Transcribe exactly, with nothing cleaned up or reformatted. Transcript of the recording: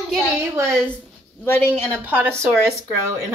Kitty was letting an Apatosaurus grow in